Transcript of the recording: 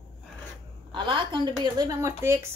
I like them to be a little bit more thick.